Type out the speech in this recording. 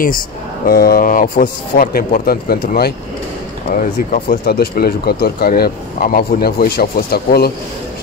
Au fost foarte important pentru noi. Zic că au fost a 12-lea jucători care am avut nevoie și au fost acolo.